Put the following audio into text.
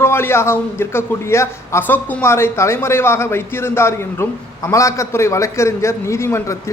குற்றவாளியாகவும் இருக்கக்கூடிய அசோக்குமாரை தலைமறைவாக வைத்திருந்தார் என்றும் அமலாக்கத்துறை வழக்கறிஞர் நீதிமன்றத்தில்.